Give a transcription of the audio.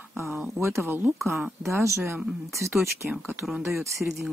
У этого лука даже цветочки, которые он дает в середине.